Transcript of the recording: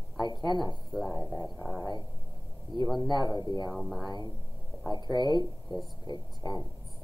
I cannot fly that high. You will never be all mine. I create this pretense.